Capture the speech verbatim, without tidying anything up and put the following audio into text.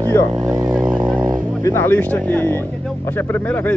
Aqui, ó. Finalista aqui. Acho que é a primeira vez.